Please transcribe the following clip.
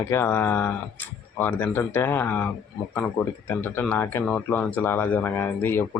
వాడు తింటుంటే ఆ ముక్కను కొరికి తింటుంటే నాకే నోట్లో నుంచి లాలాజలం అయింది. ఎప్పుడు.